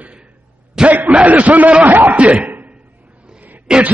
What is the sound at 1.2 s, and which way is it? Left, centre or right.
A man's voice, right.